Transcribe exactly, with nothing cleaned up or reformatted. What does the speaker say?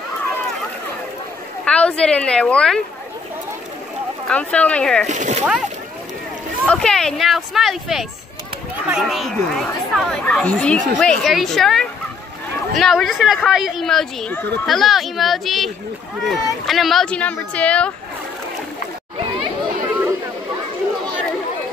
How is it in there? Warm? I'm filming her. What? Okay, now smiley face. My name, right? You, wait, are you sure? No, we're just gonna call you Emoji. Hello, Emoji. And emoji number two.